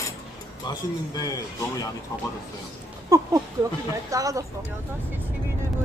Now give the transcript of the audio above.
맛있는데 너무 양이 적어졌어요. 그렇긴 해. 작아졌어. 6시 11분.